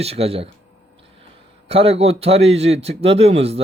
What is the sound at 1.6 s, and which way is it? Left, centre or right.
Speech, right.